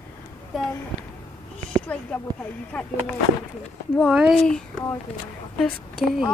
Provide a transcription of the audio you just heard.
Then straight double pay. You can't do a 180 double. Why? Oh, okay. That's gay.